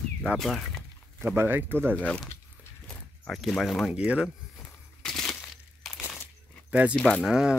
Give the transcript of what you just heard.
Dá pra trabalhar em todas elas. Aqui mais a mangueira. Pés de banana.